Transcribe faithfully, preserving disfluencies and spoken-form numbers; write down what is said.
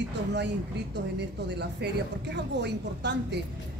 No hay inscritos en esto de la feria, porque es algo importante.